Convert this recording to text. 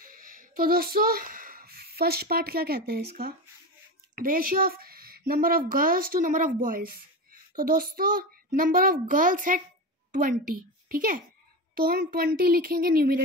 तो दोस्तों first part क्या कहते हैं इसका, ratio of number of girls to number of boys. तो दोस्तों number of girls है 20, ठीक है, तो हम 20 लिखेंगे न्यूमरेटर।